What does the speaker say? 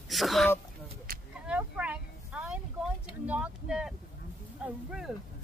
すごい。 Hello, Frank. I'm going to knock the roof.